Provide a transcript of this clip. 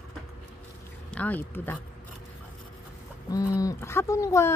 아, 이쁘다. 화분과